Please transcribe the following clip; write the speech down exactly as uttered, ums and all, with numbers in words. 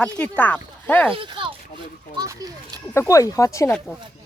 কি তাপ, হ্যাঁ তো কই হচ্ছে না তো।